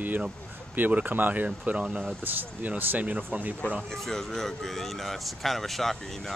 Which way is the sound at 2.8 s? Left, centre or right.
Right.